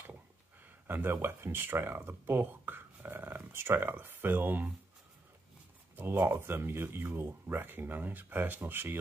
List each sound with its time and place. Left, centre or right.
0.8 s speech: right
5.9 s speech: right